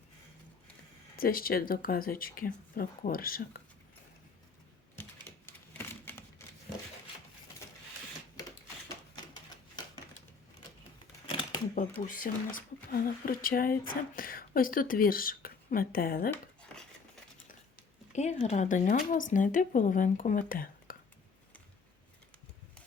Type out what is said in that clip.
Це ще до казочки про коржик. Бабуся у нас попала, пручається. Ось тут віршик "Метелик". І гра до нього "Знайди половинку метелика".